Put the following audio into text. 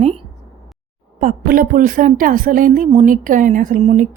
పప్పుల పులుసు అంటే అసలైంది మునిక్కాయని. అసలు మునిక్కాయ.